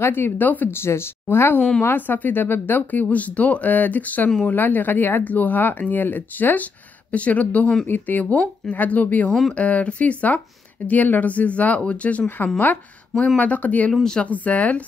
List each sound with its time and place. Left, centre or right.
0.0 s speech: left
0.7 s speech: left
1.8 s speech: left